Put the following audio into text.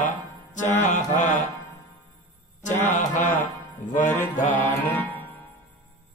चाहा चाहा वरदान।